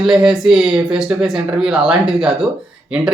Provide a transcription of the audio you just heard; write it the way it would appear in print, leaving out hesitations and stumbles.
వేసి face to face ఇంటర్వ్యూలు అలాంటిది కాదు.